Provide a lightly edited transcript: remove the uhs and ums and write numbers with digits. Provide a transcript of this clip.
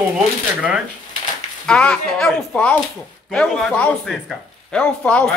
Um novo integrante. Ah, é um falso. É um falso. Vocês, cara. É um falso.